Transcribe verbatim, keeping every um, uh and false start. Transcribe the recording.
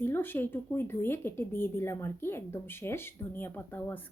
সেইটুকুই ধুয়ে কেটে দিয়ে দিলাম আর কি, একদম শেষ। ধনিয়া পাতাও।